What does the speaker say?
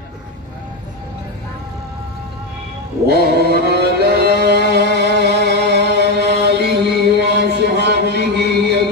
وعلى آله وأصحابه.